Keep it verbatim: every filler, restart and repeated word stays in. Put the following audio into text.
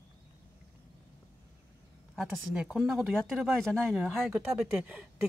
私ね、こんなことやってる場合じゃないのよ。早く食べて。